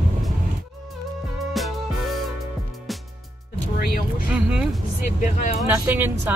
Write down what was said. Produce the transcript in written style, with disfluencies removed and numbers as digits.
The brioche. The brioche. Nothing inside.